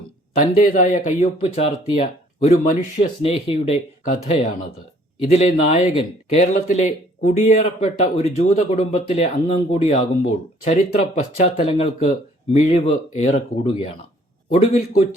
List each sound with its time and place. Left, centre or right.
0.5 s speech: left